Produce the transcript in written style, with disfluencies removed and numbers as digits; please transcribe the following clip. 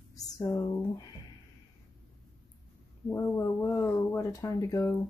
So, whoa, whoa, whoa, what a time to go.